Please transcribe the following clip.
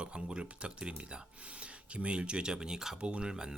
광고를 부탁드립니다. 기묘일주 여자분이 갑오운을 만나.